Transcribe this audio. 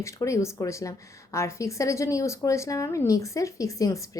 করে ইউজ করেছিলাম। আর ফিক্সারের জন্য ইউজ করেছিলাম আমি নিক্সের ফিক্সিং স্প্রে।